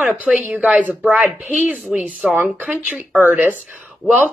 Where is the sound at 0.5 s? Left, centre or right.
Centre.